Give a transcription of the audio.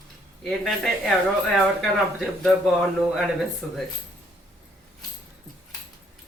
ఏంటంటే ఎవరికైనా అప్పచెప్తే బాగుండు అనిపిస్తుంది.